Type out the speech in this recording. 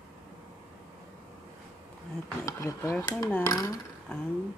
At na-prepare ko na ang